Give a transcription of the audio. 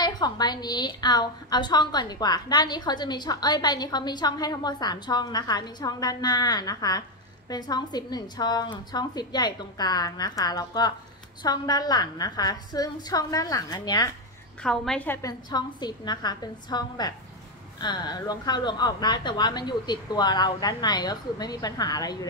ของใบนี้เอาช่องก่อนดีกว่า ด้านนี้เขาจะมีช่อง เอ้ยใบนี้เขามีช่องให้ทั้งหมด 3 ช่องนะคะ มีช่องด้านหน้านะคะ เป็นช่องซิป1ช่อง ช่องซิปใหญ่ตรงกลางนะคะ แล้วก็ช่องด้านหลังนะคะ ซึ่งช่องด้านหลังอันเนี้ยเขาไม่ใช่เป็นช่องซิปนะคะ เป็นช่องแบบ ล้วงเข้าล้วงออกได้ แต่ว่ามันอยู่ติดตัวเราด้านในก็คือไม่มีปัญหาอะไรอยู่